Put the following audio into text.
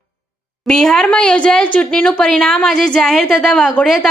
બિહારમાં યોજાયેલ ચૂંટણીનું પરિણામ આજે જાહેર થતાં વાઘોડિયા.